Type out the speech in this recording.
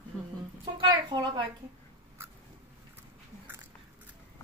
손가락에 걸어봐, 이렇게.